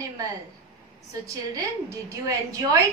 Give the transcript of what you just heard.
Animal. So children, did you enjoy?